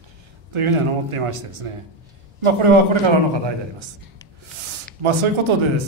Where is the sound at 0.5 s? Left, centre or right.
Right.